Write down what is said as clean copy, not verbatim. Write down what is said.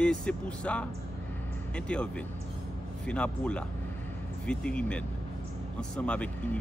E se pou sa, Intervet, Fenaprola, Veterimed, ansanm avèk.